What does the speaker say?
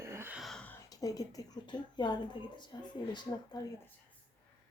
Yine gittik rutin. Yarın da gideceğiz. İyileşene kadar gideceğiz.